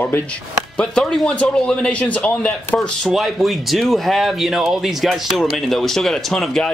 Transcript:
Garbage. But 31 total eliminations on that first swipe. We do have, you know, all these guys still remaining, though. We still got a ton of guys.